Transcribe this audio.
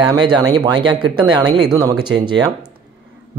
Damage ആണെങ്കിൽ വാങ്ങിക്കാൻ കിട്ടുന്നതാണെങ്കിൽ ഇതും നമുക്ക് ചേഞ്ച് ചെയ്യാം.